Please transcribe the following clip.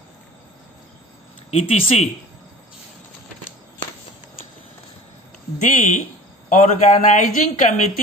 Etc. The organizing committee.